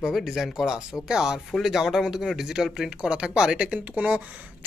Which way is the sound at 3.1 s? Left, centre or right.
Centre.